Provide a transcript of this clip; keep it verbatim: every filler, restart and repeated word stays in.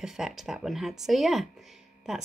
Effect that one had. So yeah, that's